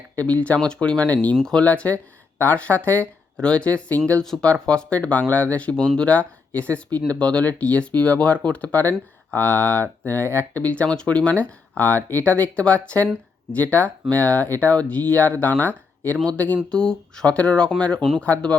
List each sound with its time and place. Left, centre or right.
0.2 s speech: centre
1.4 s speech: centre
1.6 s speech: centre